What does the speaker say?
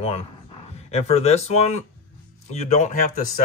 One. And for this one, you don't have to set.